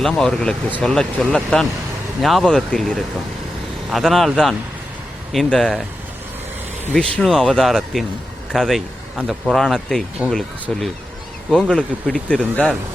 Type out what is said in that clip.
அவர்களுக்கு சொல்ல சொல்லத்தான் ஞாபகத்தில் இருக்கும். அதனால்தான் இந்த விஷ்ணு அவதாரத்தின் கதை, அந்த புராணத்தை உங்களுக்கு சொல்லி, உங்களுக்கு பிடித்திருந்தால்.